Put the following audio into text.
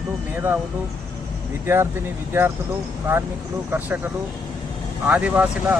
మేధావులు, విద్యార్థిని విద్యార్థులు, కార్మికులు, కర్షకులు, ఆదివాసుల.